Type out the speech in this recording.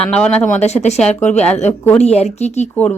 রান্নাবান্না তোমাদের সাথে শেয়ার করি আর কি কি করব।